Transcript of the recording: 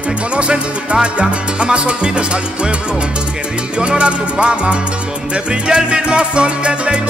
Reconocen tu talla, jamás olvides al pueblo que rinde honor a tu fama, donde brilla el mismo sol que te